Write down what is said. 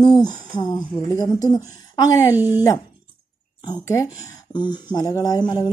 ഉരുളി കമത്തുന്നു, അങ്ങനെയെല്ലാം. ഓക്കെ, മലകളായ മലകൾ.